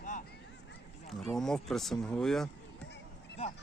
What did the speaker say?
Громов пресингує.